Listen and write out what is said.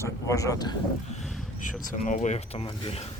Вважати, що це новий автомобіль.